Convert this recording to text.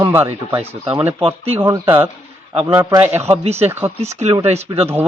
প্ৰথমবাৰ এইটো পাইছোঁ। তাৰমানে প্ৰতি ঘণ্টাত আপোনাৰ প্ৰায় 120-130 কিলোমিটাৰ স্পীডত হ'ব।